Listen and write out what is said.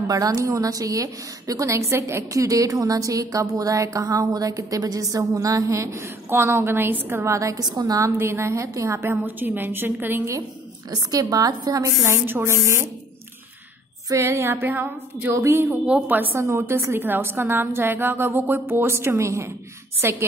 बड़ा नहीं होना चाहिए, बिल्कुल एग्जैक्ट एक्यूरेट होना चाहिए, कब हो रहा है, कहाँ हो रहा है, कितने बजे से होना है, कौन ऑर्गेनाइज करवा रहा है, किसको नाम देना है, तो यहाँ पे हम वो चीज़ मेंशन करेंगे। इसके बाद फिर हम एक लाइन छोड़ेंगे, फिर यहाँ पे हम जो भी वो पर्सन नोटिस लिख रहा है उसका नाम जाएगा, अगर वो कोई पोस्ट में है। सेकेंड।